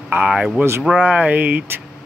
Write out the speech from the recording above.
I was right.